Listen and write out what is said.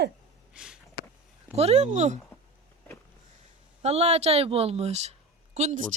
Görüyor musun? Vallahi acayip olmuş. Gündüz.